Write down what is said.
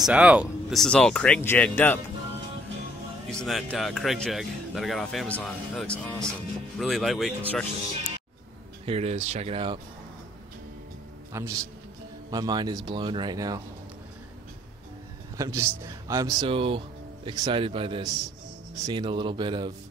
So, this is all Kreg jegged up. Using that Kreg jeg that I got off Amazon. That looks awesome. Really lightweight construction. Here it is, check it out. My mind is blown right now. I'm so excited by this. Seeing a little bit of